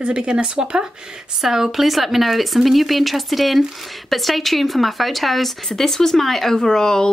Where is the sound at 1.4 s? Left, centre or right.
Centre.